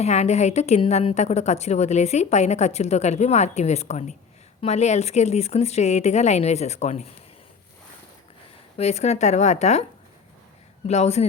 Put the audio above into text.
Hand height కిందంతా కూడా ఖర్చులు వదిలేసి పైన ఖర్చులతో కలిపి మార్కింగ్ వేసుకోండి. మళ్ళీ ఎల్ స్కేల్ తీసుకుని స్ట్రైట్గా లైన్ వేసేసుకోండి. వేసుకున్న తర్వాత బ్లౌజ్ని